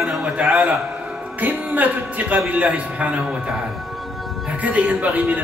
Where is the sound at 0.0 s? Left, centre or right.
Centre.